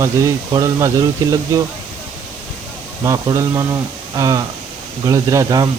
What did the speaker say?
ખોડલમાં જરૂરથી લખજો. મા ખોડલમાંનું આ ગળધરા ધામ.